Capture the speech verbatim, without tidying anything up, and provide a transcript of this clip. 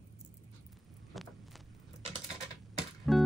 (no speech)